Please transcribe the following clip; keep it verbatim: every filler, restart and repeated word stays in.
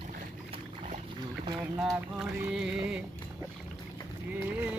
রূপের নাগরী।